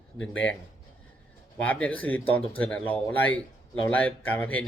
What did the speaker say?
หนึ่งแดง warp เนี่ยก็คือตอนจบ turn อ่ะเราไล่การ์ดประเภท